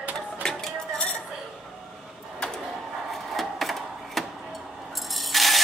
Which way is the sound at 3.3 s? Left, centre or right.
Centre.